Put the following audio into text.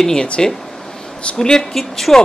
নিয়েছে, স্কুলের কিচ্ছু।